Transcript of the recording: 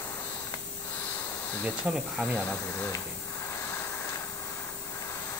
이게 처음에 감이 안 와서 그래요, 이게.